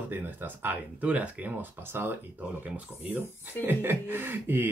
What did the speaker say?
De nuestras aventuras que hemos pasado y todo lo que hemos comido. Sí. Y